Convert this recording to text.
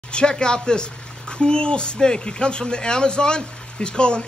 Check out this cool snake. He comes from the Amazon. He's called an